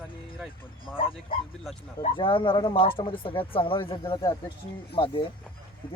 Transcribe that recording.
आणि रायफल महाराज एक बिल्लाची नाव. तर ज्या नरानं महाराष्ट्रामध्ये सगळ्यात चांगला रिझल्ट दिला त्या अपेक्षी मादे आहे. तिथे.